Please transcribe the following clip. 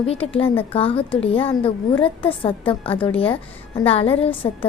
வீட்டுக்குள்ள அந்த காகத்துடைய அந்த உரத்த சத்தம், அதோடைய அந்த அலறல் சத்தம்.